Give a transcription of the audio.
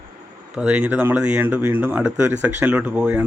അപ്പോൾ അത് കഴിഞ്ഞിട്ട് നമ്മൾ വീണ്ടും വീണ്ടും അടുത്തൊരു സെക്ഷനിലോട്ട് പോവുകയാണ്.